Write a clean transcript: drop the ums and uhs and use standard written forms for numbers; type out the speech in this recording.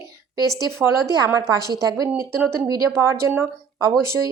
পেজটি ফলো দিয়ে আমার পাশেই থাকবেন নিত্য নতুন ভিডিও পাওয়ার জন্য অবশ্যই।